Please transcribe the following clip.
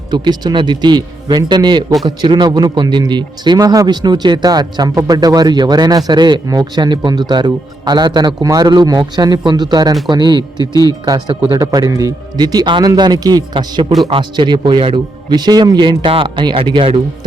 దుఃఖిస్తున్న దితి వెంటనే ఒక చిరునవ్వును పొందింది. శ్రీ మహావిష్ణువు చేత చంపబడ్డవారు ఎవరైనా సరే మోక్షాన్ని పొందుతారు. అలా తన కుమారులు మోక్షాన్ని పొందుతారనుకొని దితి కాస్త కుదటపడింది. దితి ఆనందానికి కశ్యపుడు ఆశ్చర్యపోయాడు. విషయం ఏంటా అని అడిగాడు.